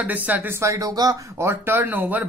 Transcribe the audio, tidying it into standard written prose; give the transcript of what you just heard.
Dissatisfied होगा और turnover.